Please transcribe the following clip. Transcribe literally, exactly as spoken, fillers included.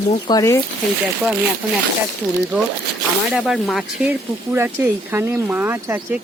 করে। এই দেখো, আমি এখন একটা তুলবো। আমার আবার মাছের পুকুর আছে, এইখানে মাছ আছে।